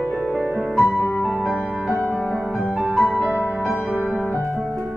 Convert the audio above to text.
(no speech)